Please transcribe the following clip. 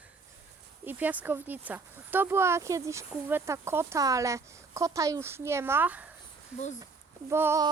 I piaskownica. To była kiedyś kuweta kota, ale kota już nie ma, Bo